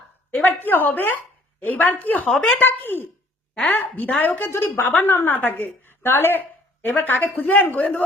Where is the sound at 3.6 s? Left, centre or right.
Left.